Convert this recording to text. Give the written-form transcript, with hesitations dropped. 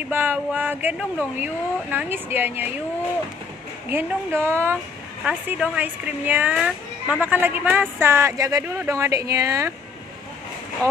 Bawah, gendong dong yuk, nangis dianya yuk. Gendong dong, kasih dong ice creamnya. Mama kan lagi masak, jaga dulu dong adeknya.